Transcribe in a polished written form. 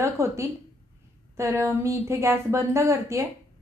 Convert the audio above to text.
होतील. तर मी इथे गॅस बंद करते.